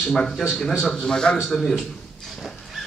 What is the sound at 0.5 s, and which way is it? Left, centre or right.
Speech, centre.